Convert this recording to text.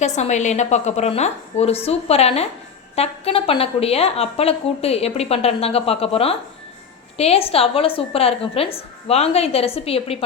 சமையலில் என்ன பார்க்க போகிறோம்னா, ஒரு சூப்பரான டக்குன்னு பண்ணக்கூடிய அப்பள கூட்டு எப்படி பண்ணுறதுன்னு தாங்க பார்க்க போகிறோம். டேஸ்ட் அவ்வளோ சூப்பராக இருக்கும் ஃப்ரெண்ட்ஸ். வாங்க இந்த ரெசிபி எப்படி